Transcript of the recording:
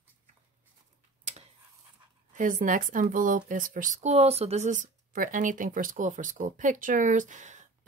His next envelope is for school. So this is for anything for school pictures,